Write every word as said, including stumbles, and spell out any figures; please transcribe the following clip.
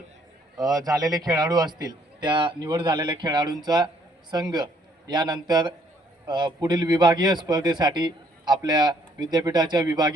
अ, झालेले खेळाडू असतील, त्या निवड झालेल्या खेळाडूंचा संघ यानंतर अ, पुढील विभागीय स्पर्धेसाठी आपल्या विद्यापीठाच्या विभागीय.